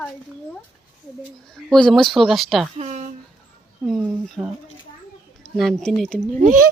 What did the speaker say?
ওই যে মহিষ ফুল গাছটা। হ্যাঁ। না, আমি তিনি।